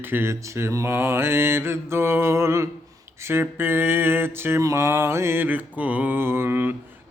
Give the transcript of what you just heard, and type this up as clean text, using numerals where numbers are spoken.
দেখেছে মায়ের দোল, সে পেয়েছে মায়ের কোল।